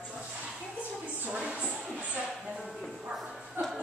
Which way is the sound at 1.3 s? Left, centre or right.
Right.